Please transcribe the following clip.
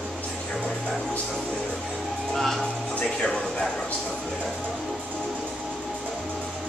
Take care of all your background stuff later, okay? I'll take care of all the background stuff later.